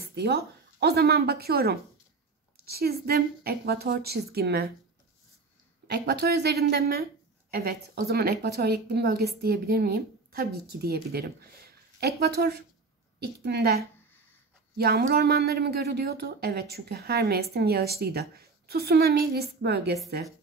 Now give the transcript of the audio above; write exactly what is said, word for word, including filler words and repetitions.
Diyor. O zaman bakıyorum. Çizdim ekvator çizgimi. Ekvator üzerinde mi? Evet. O zaman ekvator iklim bölgesi diyebilir miyim? Tabii ki diyebilirim. Ekvator iklimde yağmur ormanları mı görülüyordu? Evet, çünkü her mevsim yağışlıydı. Tsunami risk bölgesi.